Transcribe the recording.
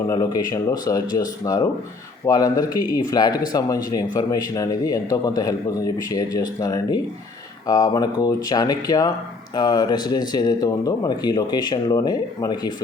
ఉన్న లొకేషన్లో సర్చ్ చేస్తున్నారు. వాళ్ళందరికీ ఈ ఫ్లాట్కి సంబంధించిన ఇన్ఫర్మేషన్ అనేది ఎంతో కొంత హెల్ప్ అవుతుందని చెప్పి షేర్ చేస్తున్నానండి. మనకు చాణక్య రెసిడెన్సీ ఏదైతే ఉందో మనకి ఈ లొకేషన్లోనే మనకి.